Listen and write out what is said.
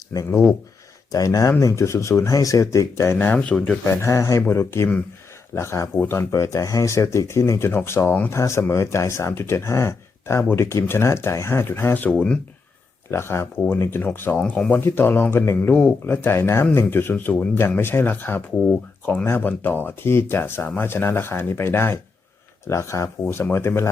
1 ลูก จ่ายน้ำ 1.00 ให้เซลติก จ่ายน้ำ 0.85 ให้โบโดกิม ราคาพูตอนเปิดจ่ายให้เซลติกที่ 1.62 ถ้าเสมอจ่าย 3.75 ถ้าโบโดกิมชนะจ่าย 5.50 ราคาพู 1.62 ของบอลที่ต่อรองกัน 1 ลูก และจ่ายน้ำ 1.00 ยังไม่ใช่ราคาพูของหน้าบอลต่อที่จะสามารถชนะราคานี้ไปได้ ราคาพูเสมอเต็มเวลา